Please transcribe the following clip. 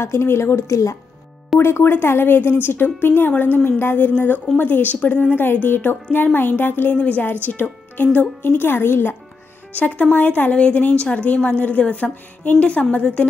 വാക്കിന് വില കൊടുത്തില്ല. കൂടെ കൂടെ തലവേദനിച്ചിട്ടും പിന്നെ അവളൊന്നും മിണ്ടാതിരുന്നത് ഉമ്മ ദേഷ്യപ്പെടുന്നെന്ന് കരുതിയിട്ടോ ഞാൻ മൈൻഡാക്കില്ലേന്ന് വിചാരിച്ചിട്ടോ എന്തോ എനിക്കറിയില്ല. ശക്തമായ തലവേദനയും ഛർദിയും വന്നൊരു ദിവസം എൻ്റെ സമ്മതത്തിന്.